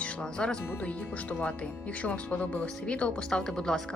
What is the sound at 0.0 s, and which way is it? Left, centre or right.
Speech, centre.